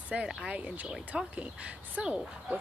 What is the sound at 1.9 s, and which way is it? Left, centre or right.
Speech, centre.